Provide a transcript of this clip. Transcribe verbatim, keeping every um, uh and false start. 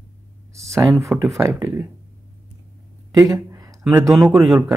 sine forty five degree. ठीक है, हमने दोनों को रिजोल्व कर।